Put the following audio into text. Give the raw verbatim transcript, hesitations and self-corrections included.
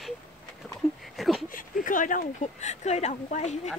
Khơi đầu khơi đầu quay.